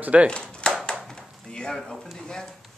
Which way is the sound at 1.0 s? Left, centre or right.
Centre.